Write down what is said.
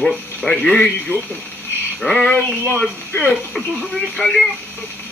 Творению. Человек, это же великолепно!